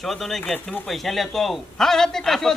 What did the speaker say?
તો નહીં, ઘેરથી હું પૈસા લેતો આવું. હા, તે કશો.